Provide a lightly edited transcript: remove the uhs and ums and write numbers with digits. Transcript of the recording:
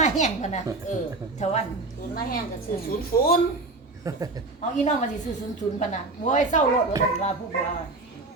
แห้งพะนะ เออ ทวัน ศูนย์มาแห้งก็ซื้อ00 เอาอีน้องมาสิซื้อ00พะนะโว้ยเศร้าโลดว่าซั่นว่าผู้ผัวว่า